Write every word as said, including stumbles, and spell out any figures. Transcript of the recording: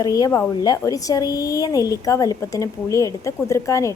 ചെറിയ ബൗളിൽ ഒരു ചെറിയ നെല്ലിക്ക വലുപ്പത്തിന് പുളി എടുത്ത് കുതിർക്കാനിട്ട്.